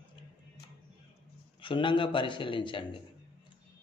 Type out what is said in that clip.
క్షుణ్ణంగా పరిశీలించండి.